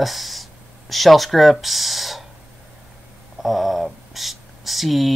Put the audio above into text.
Shell scripts, C.